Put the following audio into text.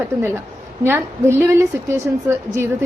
പറ്റുന്നില്ല. ഞാൻ വലിയ വലിയ സിറ്റുവേഷൻസ് ജീവിതത്തിൽ.